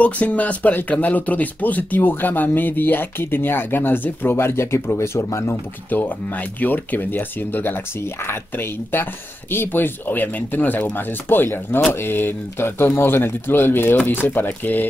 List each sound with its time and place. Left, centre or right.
0.0 s speech: centre; by 5.6 s left
5.9 s speech: left